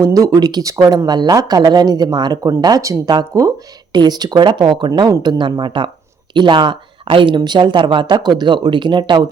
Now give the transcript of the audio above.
ముందు ఉడికించుకోవడం వల్ల కలర్ అనేది మారకుండా చింతాకు టేస్ట్ కూడా పోకుండా ఉంటుందన్నమాట. ఇలా 5 నిమిషాల తర్వాత కొద్దిగా ఉడికినట్టు అవుతుంది.